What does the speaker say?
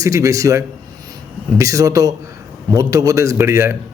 বেশি হয়, বিশেষত মধ্যপ্রদেশ বেড়ে যায়।